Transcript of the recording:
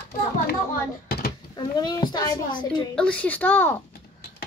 That one, that one. I'm gonna use the Ibiza Dream. Alicia, stop.